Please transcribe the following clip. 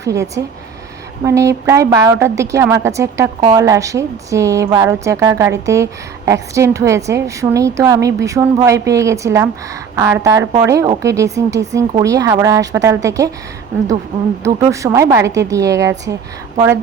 ফিরেছে। মানে প্রায় 12টার দিকে আমার কাছে একটা কল আসে যে 12 চাকা গাড়িতে অ্যাক্সিডেন্ট হয়েছে। শুনেই তো আমি ভীষণ ভয় পেয়ে গেছিলাম। আর তারপরে ওকে ড্রেসিং টেসিং করিয়ে হাবড়া হাসপাতাল থেকে 2টোর সময় বাড়িতে দিয়ে গেছে। পরের।